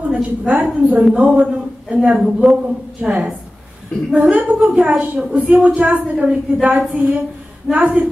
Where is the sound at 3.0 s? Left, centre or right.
Centre.